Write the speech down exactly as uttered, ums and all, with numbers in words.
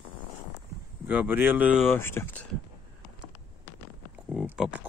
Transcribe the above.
Gabriel așteaptă cu papucul.